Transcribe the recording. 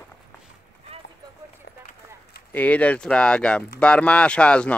Édes drágám, bár más háznak.